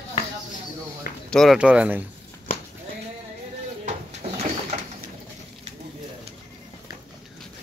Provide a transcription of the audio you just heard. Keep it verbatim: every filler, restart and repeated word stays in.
टोरा टोरा नहीं।